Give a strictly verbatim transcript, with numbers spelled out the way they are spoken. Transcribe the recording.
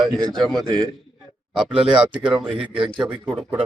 ह्याच्यामध्ये आपल्याला हे अतिक्रम हे यांच्यापैकी कोण कोणा.